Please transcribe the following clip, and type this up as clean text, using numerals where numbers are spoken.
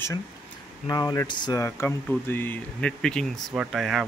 Now let's come to the nitpickings what I have.